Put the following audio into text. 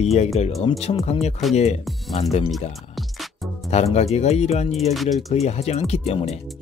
이야기를 엄청 강력하게 만듭니다. 다른 가게가 이러한 이야기를 거의 하지 않기 때문에.